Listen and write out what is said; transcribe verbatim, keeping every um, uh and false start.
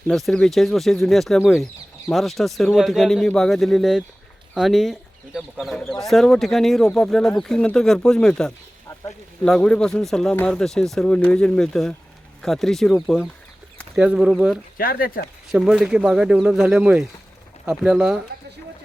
Nursery बेचाळीस वर्षे जुनी असल्यामुळे महाराष्ट्रात सर्व ठिकाणी मी बागा दिलेल्या आहेत आणि सर्व ठिकाणी रोपं आपल्याला बुकिंगनंतर घरपोच मिळतात. लागवडीपासून सल्ला, मार्गदर्शन, सर्व नियोजन मिळतं. खात्रीशी रोपं, त्याचबरोबर शंभर टक्के बागा डेव्हलप झाल्यामुळे आपल्याला.